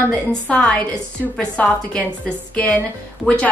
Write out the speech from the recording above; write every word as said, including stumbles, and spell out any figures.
On the inside, it's super soft against the skin, which I